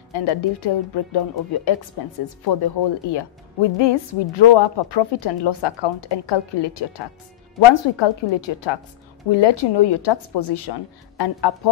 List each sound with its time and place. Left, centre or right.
0.1 s a woman's voice: left